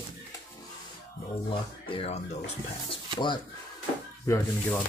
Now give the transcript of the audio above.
No luck there on those packs, but we are going to give out.